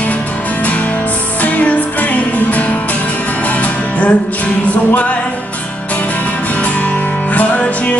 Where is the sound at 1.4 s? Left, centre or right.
Left.